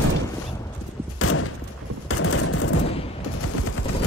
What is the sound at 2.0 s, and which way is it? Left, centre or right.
Machine gun, left.